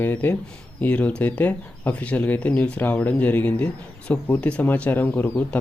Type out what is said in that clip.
అయితే ఈరోజు అయితే అఫీషియల్గా అయితే న్యూస్ రావడం జరిగింది. సో పూర్తి సమాచారం కొరకు.